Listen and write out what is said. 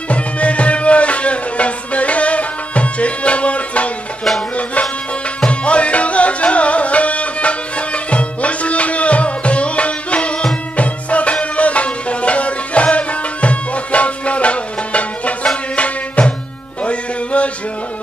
Beni böyle üzmeye, çekmem artık kahrını, ayrılacağım. Hıçkırığa boğuldum satırları yazarken, fakat kararım kesin, ayrılacağım.